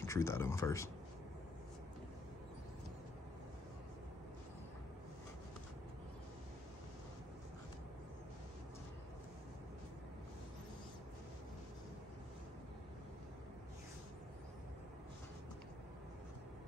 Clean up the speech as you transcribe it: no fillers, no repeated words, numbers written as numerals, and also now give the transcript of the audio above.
Truth out of him first.